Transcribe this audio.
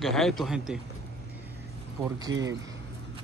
¿Qué es esto, gente? Porque